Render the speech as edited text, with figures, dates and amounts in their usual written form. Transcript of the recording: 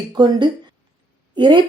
கொண்டு இறை.